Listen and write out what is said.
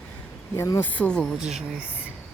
Я насолоджуюсь.